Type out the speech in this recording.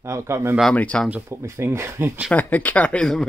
I can't remember how many times I put my finger in trying to carry them.